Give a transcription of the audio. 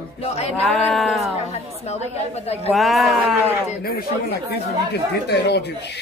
No, I had never I hadn't smelled it yet, but like Wow. And then when she went like this, when you just did that, it all just.